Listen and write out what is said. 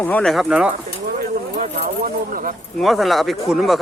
ของเฮาเนี่ยครับเนาะ เป็นงัววัยรุ่น งัวสาว งัวหนุ่มเหรอครับ งัวสละเอาไปขุนบ่